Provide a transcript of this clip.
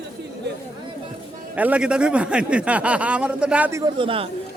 এল্লা কি তাকে আমার তো ডাহাতি করতো না।